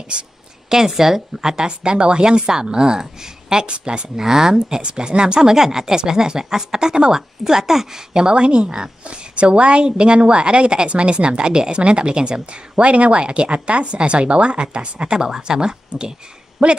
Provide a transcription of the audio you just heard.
X. Cancel atas dan bawah yang sama. X plus 6, X plus 6. Sama kan? X plus 6, X plus atas dan bawah. Itu atas. Yang bawah ini. Ha. So, Y dengan Y. Ada lagi tak X minus 6? Tak ada. X minus 6 tak boleh cancel. Y dengan Y. Okey, atas, sorry, bawah, atas. Atas, bawah. Sama. Okey. Boleh.